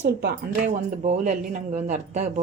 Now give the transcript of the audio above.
ಸ್ವಲ್ಪ ಅಂದರೆ ಒಂದು ಬೌಲಲ್ಲಿ ನಮಗೆ ಒಂದು ಅರ್ಧ.